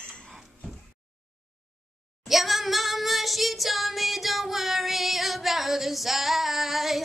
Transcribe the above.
Yeah, my mama, she told me don't worry about the size.